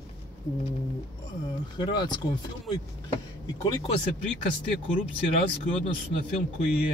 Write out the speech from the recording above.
U hrvatskom filmu i koliko se prikaz te korupcije razlikuje u odnosu na film koji je